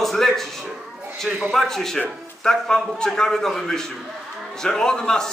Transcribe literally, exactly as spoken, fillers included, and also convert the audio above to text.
Rozleci się. Czyli popatrzcie się, tak Pan Bóg ciekawie to wymyślił, że On ma